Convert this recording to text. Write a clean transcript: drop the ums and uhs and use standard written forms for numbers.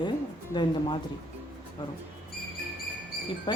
இந்த மாதிரி வரும். இப்போ